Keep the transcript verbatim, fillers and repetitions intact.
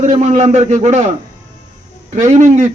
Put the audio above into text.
సోదరీమణులందరికీ కూడా ట్రైనింగ్.